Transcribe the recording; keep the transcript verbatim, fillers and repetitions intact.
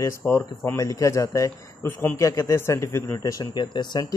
Power के form में लिखा जाता है, उसको हम क्या कहते हैं? साइंटिफिक नोटेशन कहते हैं। साइंटिफिक।